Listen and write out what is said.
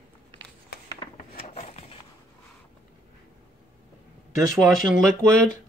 Dishwashing liquid.